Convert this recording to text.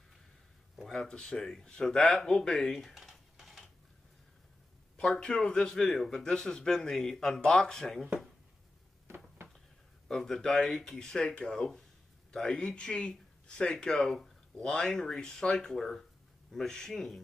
We'll have to see. So that will be part 2 of this video, but this has been the unboxing of the Daiichi Seiko Line Recycler machine.